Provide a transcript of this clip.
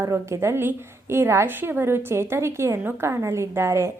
ಆರೋಗ್ಯದಲ್ಲಿ ಈ ರಾಶಿಯವರು ಚೇತರಿಕೆಯನ್ನು ಕಾಣಲಿದ್ದಾರೆ.